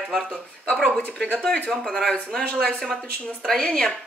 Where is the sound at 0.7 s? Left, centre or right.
Centre.